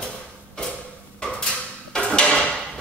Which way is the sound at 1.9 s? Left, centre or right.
Centre.